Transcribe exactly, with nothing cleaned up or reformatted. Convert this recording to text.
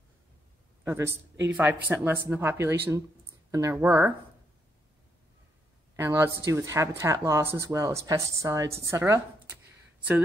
Oh, there's eighty-five percent less in the population than there were. And a lot to do with habitat loss as well as pesticides, et cetera. So